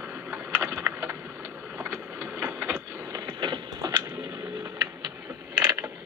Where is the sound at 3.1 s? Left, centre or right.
Right.